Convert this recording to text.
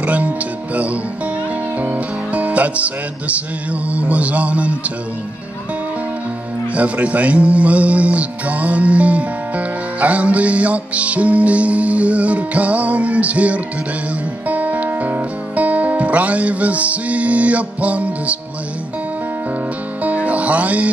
Printed bill that said the sale was on until everything was gone. And the auctioneer comes here today, privacy upon display. The high